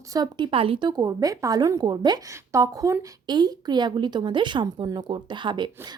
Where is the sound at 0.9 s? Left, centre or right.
Right.